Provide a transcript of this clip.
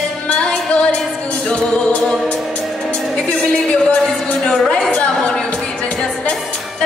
My God is good, oh. If you believe your God is good, oh, rise up on your feet and just let's.